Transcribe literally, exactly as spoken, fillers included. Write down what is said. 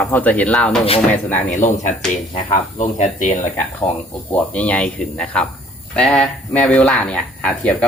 เราจะเห็นราวนมของแม่สุนัขเนี่ยลงชัดเจนนะครับลงชัดเจนแล้วก็ท้องอวบๆใหญ่ๆขึ้นนะครับ แต่แม่เบลล่าเนี่ยถ้าเทียบกับ